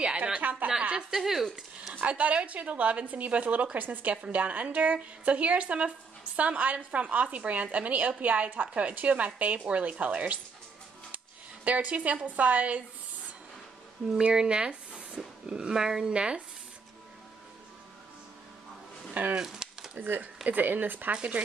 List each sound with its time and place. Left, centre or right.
0.4 s a sound: right
0.9 s a woman's voice: centre
2.0 s a woman's voice: right
11.6 s a woman's voice: right
14.3 s speech: centre
16.1 s speech: right
19.3 s a sound: centre
20.0 s speech: right
21.1 s a woman's voice: right